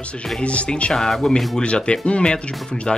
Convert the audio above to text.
Ou seja, ele é resistente à água, mergulho de até 1 metro de profundidade.